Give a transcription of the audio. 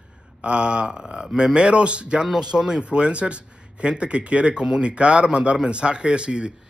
Memeros ya no son influencers, gente que quiere comunicar, mandar mensajes y